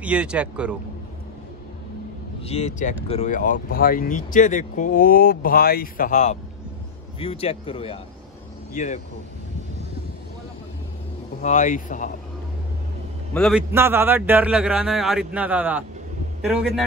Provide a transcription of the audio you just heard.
ये चेक करो, ये चेक करो यार भाई, नीचे देखो, ओ भाई साहब व्यू चेक करो यार, ये देखो भाई साहब, मतलब इतना ज्यादा डर लग रहा है ना यार, इतना ज्यादा। तेरे को कितना?